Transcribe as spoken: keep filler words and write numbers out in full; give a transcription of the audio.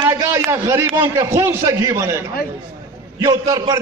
आएगा या गरीबों के खून से घी बनेगा? ये उत्तर प्रदेश।